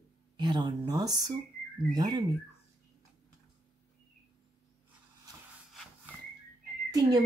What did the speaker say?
Era o nosso melhor amigo. Tinha